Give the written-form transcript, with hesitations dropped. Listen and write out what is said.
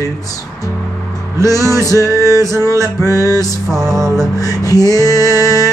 Losers and lepers follow him.